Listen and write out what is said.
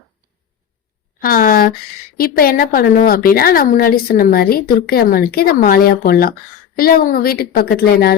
இப்போ என்ன பண்ணணும் அப்படின்னா, நான் முன்னாடி சொன்ன மாதிரி துர்க்கை அம்மனுக்கு இதை மாலையாக போடலாம். இல்லை உங்கள் வீட்டுக்கு பக்கத்தில் ஏதாவது